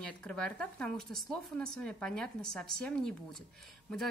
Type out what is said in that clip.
Не открывая рта, потому что слов у нас с вами, понятно, совсем не будет. Мы